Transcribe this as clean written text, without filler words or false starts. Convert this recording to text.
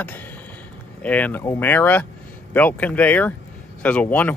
An Omera belt conveyor. It has a 1